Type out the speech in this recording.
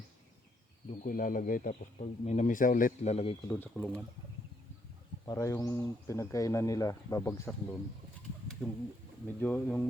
Doon ko ilalagay, tapos pag may namisa ulit, lalagay ko doon sa kulungan. Para yung pinagkainan nila babagsak doon. Yung medyo yung